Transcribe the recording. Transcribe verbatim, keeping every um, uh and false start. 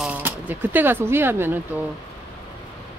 이제 그때 가서 후회하면은 또.